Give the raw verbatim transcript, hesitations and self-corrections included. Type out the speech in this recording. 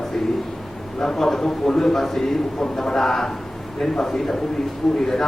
ษี แล้วก็จะทบทวนเรื่องภาษีบุคคลธรรมดาเน้นภาษีจากผู้มีผู้มีรายได้